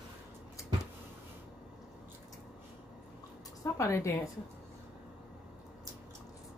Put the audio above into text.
Stop all that dancing.